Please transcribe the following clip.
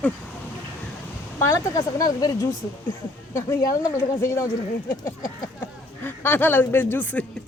பழத்தை கசக்குன்னா அதுக்கு பேர் ஜூஸு. அது இழந்த பழத்தை கசக்கி தான் வச்சுருக்காங்க, அதனால் அதுக்கு பேர் ஜூஸு.